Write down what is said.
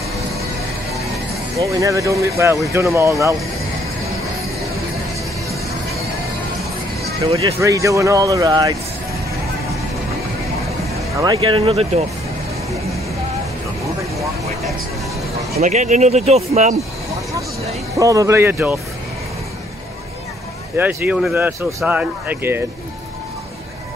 What we never done, well, we've done them all now. So we're just redoing all the rides. I might get another duff. The moving walkway exit is approaching. Am I getting another duff, ma'am? Probably. Probably a duff. There's the Universal sign again.